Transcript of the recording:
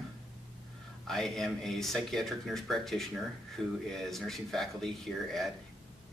I am a psychiatric nurse practitioner who is nursing faculty here at